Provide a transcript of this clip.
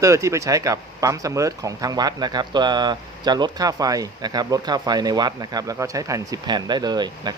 เตอร์ที่ไปใช้กับปั๊ม submerse ของทางวัดนะครับ ตัวจะลดค่าไฟนะครับลดค่าไฟในวัดนะครับ แล้วก็ใช้แผ่น 10 แผ่นได้เลยนะ